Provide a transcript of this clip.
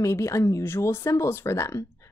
Maybe unusual symbols for them.